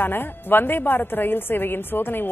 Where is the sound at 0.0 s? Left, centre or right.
Left.